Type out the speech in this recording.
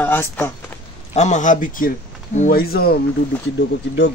Asta ama Habikill kuua hizo mdudu kidogo kidogo.